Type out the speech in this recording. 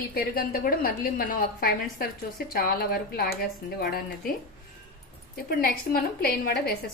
ఈ పెరుగంతా కూడా మళ్ళీ మనం ఒక 5 మినిట్స్ తర్వాత చూస్తే చాలా వరకు లాగేస్తుంది వడ అనేది. ఇప్పుడు నెక్స్ట్ మనం ప్లెయిన్ వడ వేసేసుకుందాం.